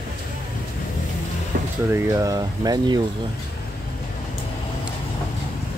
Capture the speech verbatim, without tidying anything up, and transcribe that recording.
So the uh, menu.